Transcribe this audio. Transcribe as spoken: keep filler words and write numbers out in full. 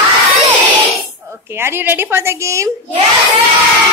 Six. Okay, are you ready for the game? Yes, ma'am.